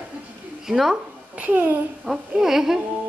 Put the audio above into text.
No? Okay. Okay.